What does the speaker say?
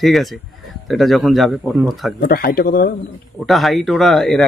ঠিক আছে, তো এটা যখন যাবে পরপর থাকবে। ওটা হাইটটা কত হবে? ওটা হাইট ওরা এর।